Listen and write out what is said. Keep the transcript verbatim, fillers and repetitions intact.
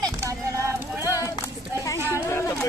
काजळामुळं दिसतंय काळं.